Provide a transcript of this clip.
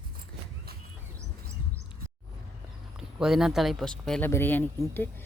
புதினா தழை ஃபஸ்ட் போயிடலாம் பிரியாணிக்குன்ட்டு.